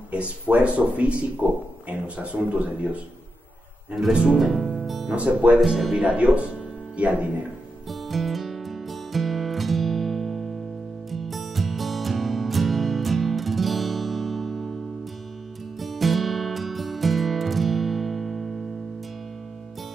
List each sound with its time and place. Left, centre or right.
0.1 s a man's voice: right
4.1 s a man's voice: right
4.4 s speech: centre
4.8 s music: centre
5.1 s a man's voice: right
5.6 s speech: centre
5.9 s a man's voice: right
7.9 s music: centre
15.8 s music: centre